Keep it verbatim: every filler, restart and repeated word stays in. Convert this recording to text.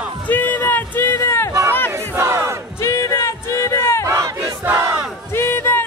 जीवे जीवे पाकिस्तान, जीवे जीवे पाकिस्तान, जीवे।